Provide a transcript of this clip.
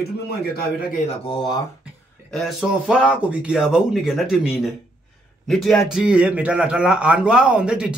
Kĩtumi mwenge kavĩta keĩtha koa. So far kũvikĩa vau nĩ kenda tĩmine. Nĩtĩatĩĩe mĩtalatala andũ aa onthe tĩti.